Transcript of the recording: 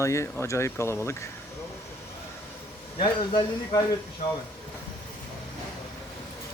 Acayip kalabalık. Yay özelliğini kaybetmiş abi.